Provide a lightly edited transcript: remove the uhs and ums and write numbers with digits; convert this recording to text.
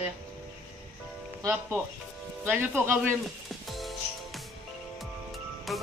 Sarap po. Try nyo po gawin.